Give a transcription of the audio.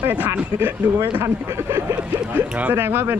ไม่ทัน ดูไม่ทัน ครับ แสดงว่าเป็น